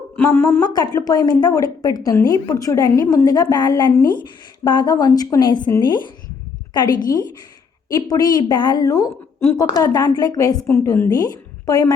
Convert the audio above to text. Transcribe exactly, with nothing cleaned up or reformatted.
మా అమ్మమ్మ కట్లు పొయ్యి మీద ఉడకపెడుతుంది. ఇప్పుడు చూడండి, ముందుగా బ్యాళ్ళన్నీ బాగా వంచుకునేసింది కడిగి. ఇప్పుడు ఈ బ్యాళ్ళు ఇంకొక దాంట్లోకి వేసుకుంటుంది పొయ్యి.